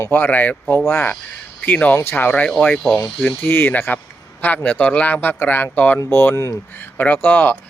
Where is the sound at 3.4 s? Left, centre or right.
Left.